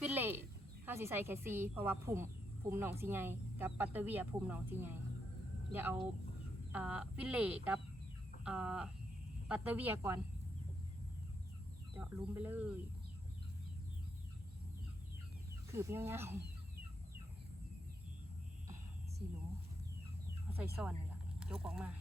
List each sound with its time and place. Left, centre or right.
0.0 s a sound: centre
0.9 s a woman's voice: centre
11.9 s speech: centre
15.7 s a woman's voice: centre
20.8 s speech: centre